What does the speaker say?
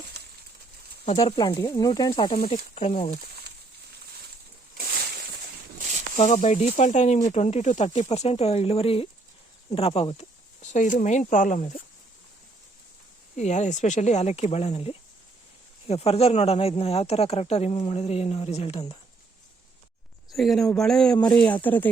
Mother ಪ್ಲಾಂಟಿಗೆ nutrients automatic ಕಡಿಮೆ ಹೋಗುತ್ತೆ. ಇವಾಗ ಬೈ ಡಿಫಾಲ್ಟಾಗಿ ನಿಮಗೆ 20 to 30% ಇಳುವರಿ ಡ್ರಾಪ್ ಆಗುತ್ತೆ. ಸೊ ಇದು ಮೈನ್ ಪ್ರಾಬ್ಲಮ್ ಇದು, ಎಸ್ಪೆಷಲಿ ಏಲಕ್ಕಿ ಬಾಳೆನಲ್ಲಿ. ಈಗ ಫರ್ದರ್ ನೋಡೋಣ, ಇದನ್ನ ಯಾವ ಥರ ಕರೆಕ್ಟಾಗಿ ರಿಮೂವ್ ಮಾಡಿದ್ರೆ ಏನು ರಿಸಲ್ಟ್ ಅಂತ. ಸೊ ಈಗ ನಾವು ಬಾಳೆ ಮರಿ ಯಾವ ಥರ.